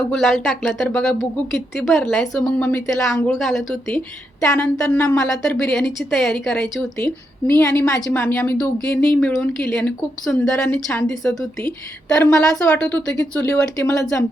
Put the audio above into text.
गुलाल टाकला तर बघा बुगू किती भरलाय. सो मग मम्मी त्याला आंघोळ घालत होती. त्यानंतर ना मला तर बिर्याणीची तयारी करायची होती. मी आणि माझी मामी आम्ही दोघींनी मिळून केली आणि खूप सुंदर आणि छान दिसत होती. तर मला असं वाटत होतं की चुलीवरती मला.